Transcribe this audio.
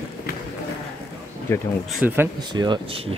6点54分，10月27。